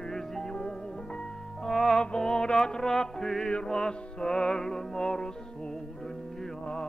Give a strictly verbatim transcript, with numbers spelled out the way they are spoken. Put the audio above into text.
Avant d'attraper un seul morceau de nuage.